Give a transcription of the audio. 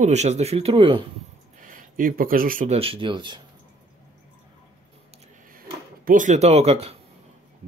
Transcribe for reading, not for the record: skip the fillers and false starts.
Буду сейчас дофильтрую и покажу, что дальше делать. После того, как